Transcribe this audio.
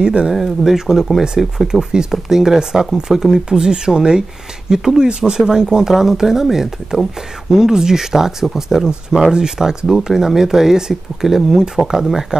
Né? Desde quando eu comecei, o que foi que eu fiz para poder ingressar, como foi que eu me posicionei, e tudo isso você vai encontrar no treinamento. Então, um dos destaques, eu considero um dos maiores destaques do treinamento é esse, porque ele é muito focado no mercado.